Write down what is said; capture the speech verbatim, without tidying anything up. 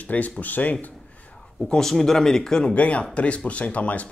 de três por cento, o consumidor americano ganha três por cento a mais.